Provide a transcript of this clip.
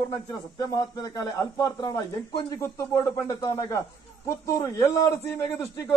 ನಂಚಿನ ಸತ್ಯ ಮಹಾತ್ಮದ ಕಾಲೆ ಅಲ್ಪಾರ್ಥನ ಎಂಕೊಂಜಿ ಗುತ್ತು ಬೋರ್ಡು ಪಂಡಿತಾನಗ ಪುತ್ತೂರು ಎಲ್ಲಾರು ಸೀಮೆಗೆ ದೃಷ್ಟಿ.